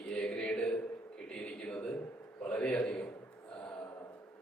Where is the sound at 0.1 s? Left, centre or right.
Centre.